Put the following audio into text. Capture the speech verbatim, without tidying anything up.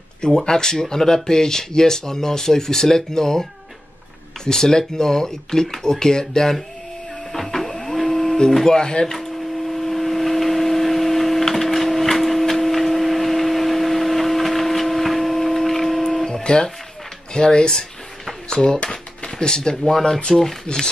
It will ask you another page, yes or no. So if you select no, if you select no, you click okay, then it will go ahead. Okay, here it is. So this is the one and two. This is